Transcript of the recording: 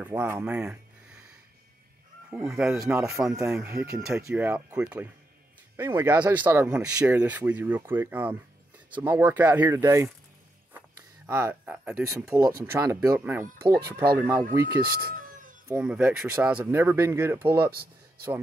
Wow, man. Ooh, that is not a fun thing. It can take you out quickly. But anyway, guys, I just thought I'd want to share this with you real quick. So my workout here today, I do some pull-ups. I'm trying to build, man, pull-ups are probably my weakest form of exercise. I've never been good at pull-ups, so I'm